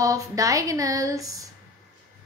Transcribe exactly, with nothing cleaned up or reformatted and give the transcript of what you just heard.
Of diagonals.